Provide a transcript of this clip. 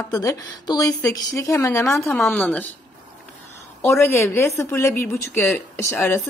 Dolayısıyla kişilik hemen hemen tamamlanır. Oral evre 0 ile 1,5 yaş arası.